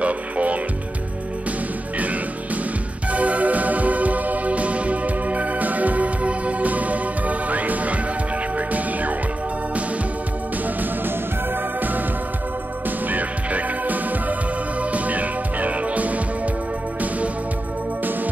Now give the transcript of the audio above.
Performed Inst. Eingangsinspektion. Defekt in Inst.